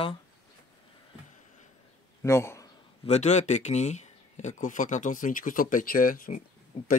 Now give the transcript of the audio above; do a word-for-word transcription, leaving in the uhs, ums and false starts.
No, vedro je pěkný, jako fakt na tom sluníčku to peče, jsem.